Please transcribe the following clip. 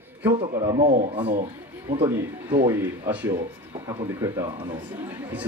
京都からも本当に遠い足を運んでくれた。